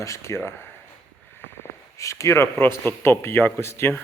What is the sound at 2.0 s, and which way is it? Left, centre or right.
Speech, left.